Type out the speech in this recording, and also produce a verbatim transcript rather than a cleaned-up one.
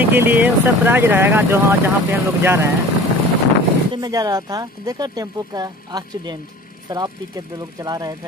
के लिए सरप्राइज रहेगा जो हाँ जहाँ पे हम लोग जा रहे हैं। मैं जा रहा था तो देखा टेम्पो का एक्सीडेंट, शराब पी के दो लोग चला रहे थे।